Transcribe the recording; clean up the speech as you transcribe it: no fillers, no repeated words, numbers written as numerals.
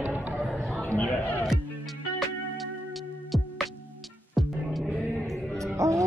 Oh.